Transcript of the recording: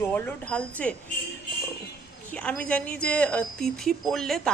জলও ঢালছে। কি আমি জানি যে তিথি পড়লে।